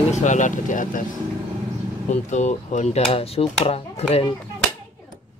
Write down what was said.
Ini selalu ada di atas untuk Honda Supra Grand.